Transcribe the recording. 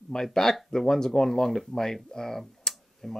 My back, the ones going along my